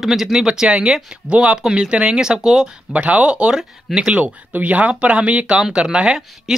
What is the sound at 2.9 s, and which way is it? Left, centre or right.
Speech, right.